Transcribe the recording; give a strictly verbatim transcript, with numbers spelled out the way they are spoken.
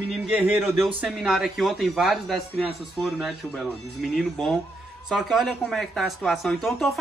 Menino guerreiro, eu dei um seminário aqui ontem, vários das crianças foram, né, tio Beloni? Os meninos bons. Só que olha como é que tá a situação. Então eu tô